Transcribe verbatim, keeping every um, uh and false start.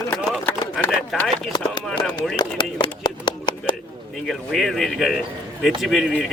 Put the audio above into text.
அந்த தாய்க்கு சமமான மொழிக்கு நீங்கள் முக்கியத்துவம் கொடுங்கள். நீங்கள் உயர்வீர்கள், வெற்றி பெறுவீர்கள்.